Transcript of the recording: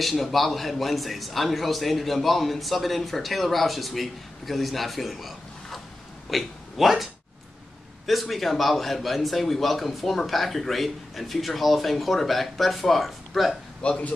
Of Bobblehead Wednesdays. I'm your host, Andrew Den Baalman, subbing in for Taylor Rausch this week because he's not feeling well. Wait, what? This week on Bobblehead Wednesday, we welcome former Packer great and future Hall of Fame quarterback, Brett Favre. Brett, welcome to